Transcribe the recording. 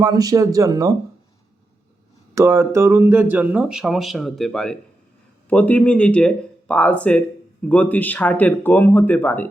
মানুষের জন্য, তরুণদের জন্য সমস্যা হতে পারে। প্রতি মিনিটে পালসের গতি 60-এর কম হতে পারে।